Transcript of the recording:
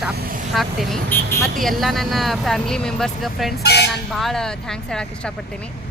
ಹಾಕ್ತೀನಿ. ಮತ್ತು ಎಲ್ಲ ನನ್ನ ಫ್ಯಾಮ್ಲಿ ಮೆಂಬರ್ಸ್ಗೆ, ಫ್ರೆಂಡ್ಸ್ಗೆ ನಾನು ಭಾಳ thanks ಹೇಳಕ್ಕೆ ಇಷ್ಟಪಡ್ತೀನಿ.